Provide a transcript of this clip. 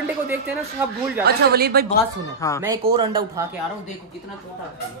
अंडे को देखते हैं ना सब भूल जाते हैं। अच्छा वलीद भाई बात सुनो, मैं एक और अंडा उठा के आ रहा हूँ, देखो कितना छोटा है।